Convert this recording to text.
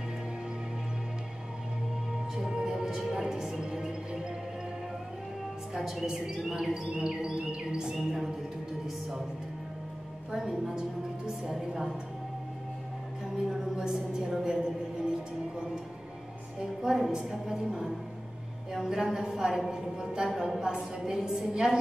Cerco di avvicinarti sempre di più. Scaccio le settimane fino al punto in cui mi sembrano del tutto dissolte. Poi mi immagino che tu sia arrivato. Cammino lungo il sentiero verde per venirti incontro e il cuore mi scappa di mano. È un grande affare per riportarlo al passo e per insegnarmi.